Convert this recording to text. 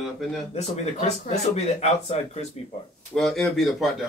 Up in there. This will be the crisp. This will be the outside crispy part. Well, it'll be the part that.